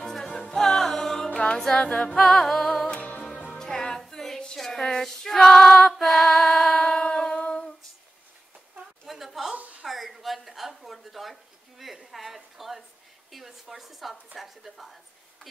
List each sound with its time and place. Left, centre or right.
0.0 s music: centre
1.3 s music: left
1.6 s a sound: centre
2.2 s music: centre
3.0 s music: left
3.5 s music: centre
4.6 s female singing: centre
7.1 s humming: centre
9.0 s a sound: centre
9.6 s a sound: right
9.8 s a sound: centre
13.3 s a woman's voice: centre